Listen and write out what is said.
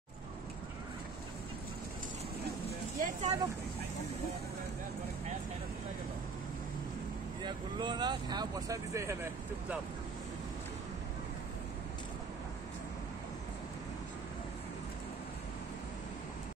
ঘুরলো না, খায়া বসা দিছে এখানে চুপচাপ।